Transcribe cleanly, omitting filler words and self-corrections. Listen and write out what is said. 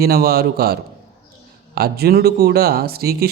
వారు కారు. అర్జునుడు కూడా.